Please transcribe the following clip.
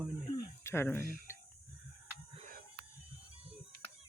4 minute.